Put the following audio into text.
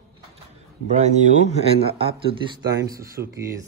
Brand new, and up to this time Suzuki is